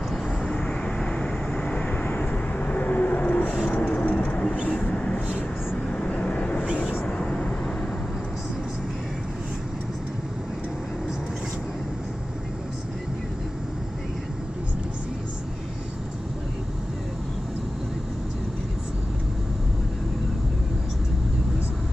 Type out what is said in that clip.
I was so scared. I was like, oh my God, I was so scared because I knew that they had this disease. But it took like 2 minutes when I realized that there was.